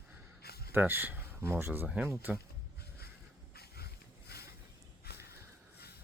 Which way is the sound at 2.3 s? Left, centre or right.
Right.